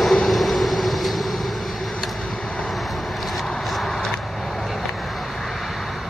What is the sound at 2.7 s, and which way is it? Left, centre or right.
Vehicle, centre.